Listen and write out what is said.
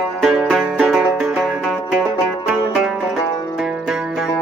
(no speech)